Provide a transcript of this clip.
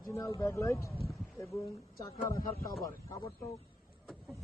Original backlight এবং চাকা রাখার কাভারটাও খুব।